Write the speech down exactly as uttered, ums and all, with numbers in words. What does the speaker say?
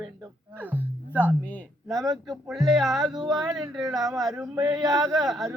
வேண்டும். சாமி, நமக்கு பிள்ளை ஆகுவான் என்று நாம் அருமையாக.